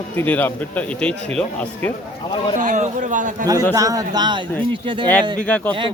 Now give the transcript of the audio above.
তিলের আপডেটটা এটাই ছিল আজকে। এক বিঘা কত?